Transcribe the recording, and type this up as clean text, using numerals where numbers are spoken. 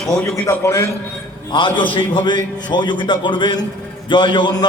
সহযোগিতা করেন, আজও সেইভাবে সহযোগিতা করবেন। জয় জগন্নাথ।